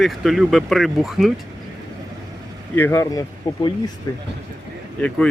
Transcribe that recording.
Тих, хто любить прибухнуть і гарно попоїсти якоїсь.